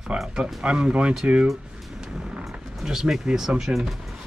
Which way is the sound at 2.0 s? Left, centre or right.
Centre.